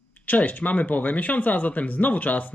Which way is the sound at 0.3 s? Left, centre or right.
Left.